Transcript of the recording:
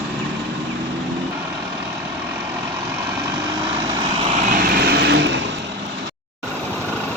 (no speech)